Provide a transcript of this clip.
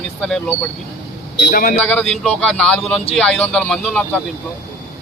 ఇస్తలేరు లోపలికి. ఎంతమంది దగ్గర దీంట్లో ఒక 400 నుంచి 500 మంది ఉన్నారు సార్ దీంట్లో.